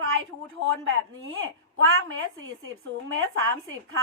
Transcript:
ลาย two-tone แบบนี้ กว้างเมตร40สูงเมตร30ค่ะ